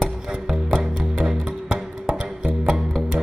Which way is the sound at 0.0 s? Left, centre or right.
Centre.